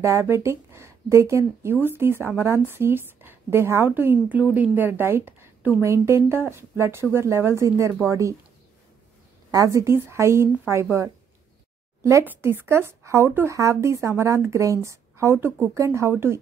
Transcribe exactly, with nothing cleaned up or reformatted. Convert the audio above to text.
Diabetic, they can use these amaranth seeds. They have to include in their diet to maintain the blood sugar levels in their body, as it is high in fiber. Let's discuss how to have these amaranth grains, how to cook and how to